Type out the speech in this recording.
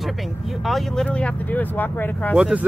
Tripping. All you literally have to do is walk right across. What does